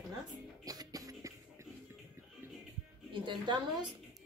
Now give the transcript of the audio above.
Intentamos.